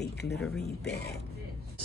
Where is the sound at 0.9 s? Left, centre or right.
Left.